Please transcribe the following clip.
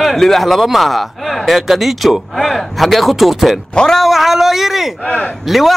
Libaax laba maaha ee Qadiijo xaggee ku tuurteen? Horaa waxaa loo yidhi.